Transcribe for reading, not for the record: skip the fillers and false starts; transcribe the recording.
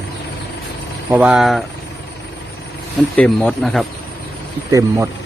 เพราะว่า มันเต็มหมดนะครับ เต็มหมด